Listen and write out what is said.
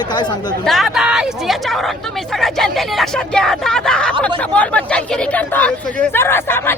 काय सांगता तुम्ही? दादा, याच्यावरून तुम्ही सगळ्या जनतेने लक्षात घ्या, दादा हा फक्त बोल बच्चनगिरी करतो सर्वसामान्य.